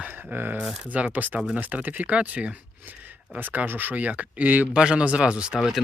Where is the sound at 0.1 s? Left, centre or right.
Right.